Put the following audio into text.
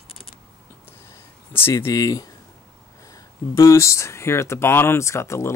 You can see the boost here at the bottom. It's got the little